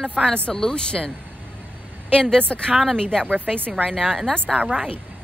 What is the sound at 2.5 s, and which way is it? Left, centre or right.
Speech, left.